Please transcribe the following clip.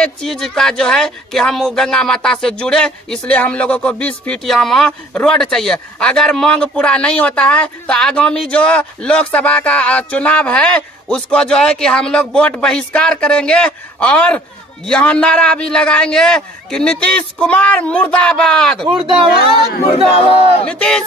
चीज का जो है कि हम वो गंगा माता से जुड़े, इसलिए हम लोगों को 20 फीट यहाँ रोड चाहिए। अगर मांग पूरा नहीं होता है तो आगामी जो लोकसभा का चुनाव है उसको जो है कि हम लोग वोट बहिष्कार करेंगे और यहाँ नारा भी लगाएंगे कि नीतीश कुमार मुर्दाबाद, मुर्दाबाद, मुर्दाबाद, नीतीश।